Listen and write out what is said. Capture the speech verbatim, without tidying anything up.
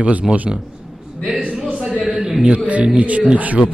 Невозможно. Нет нич- ничего.